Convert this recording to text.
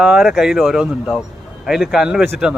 എല്ലാവരുടെ കയ്യിൽ ഓരോന്നുണ്ടാവും. അതിൽ കനൽ വെച്ചിട്ടാണ്.